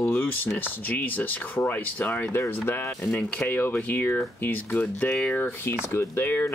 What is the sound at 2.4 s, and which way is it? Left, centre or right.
Speech, left.